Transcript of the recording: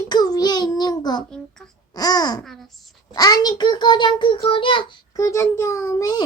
그 위에 있는 거. 인가? 응. 알았어. 아니, 그거랑 그거랑 그런 다음에.